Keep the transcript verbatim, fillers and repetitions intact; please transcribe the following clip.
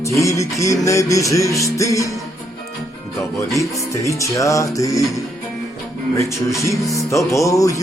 Тільки не біжиш ти до воріт зустрічати, ми чужі з тобою.